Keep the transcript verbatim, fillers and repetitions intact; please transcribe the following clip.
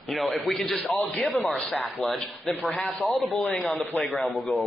You know, if we can just all give them our sack lunch, then perhaps all the bullying on the playground will go